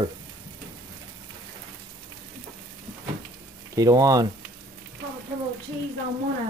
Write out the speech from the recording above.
Keto on. Probably put a little cheese on one of